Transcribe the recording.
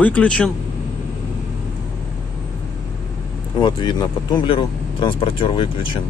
Выключен. Вот видно по тумблеру, транспортер выключен.